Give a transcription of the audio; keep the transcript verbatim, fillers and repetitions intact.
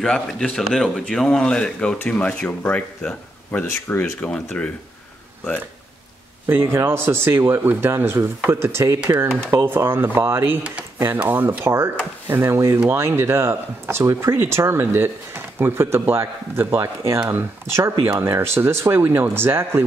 Drop it just a little, but you don't want to let it go too much. You'll break the where the screw is going through. But But you can also see what we've done is we've put the tape here both on the body and on the part, and then we lined it up. So we predetermined it, and we put the black, the black um, Sharpie on there. So this way we know exactly